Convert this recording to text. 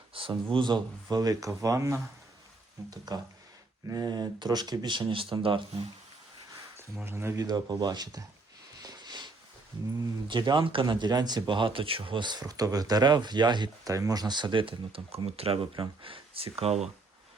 Санвузол, велика ванна. Ну, така, не трошки більше, ніж стандартної. Це можна на відео побачити. Ділянка, на ділянці багато чого з фруктових дерев, ягід, та й можна садити, ну там кому треба, прям цікаво.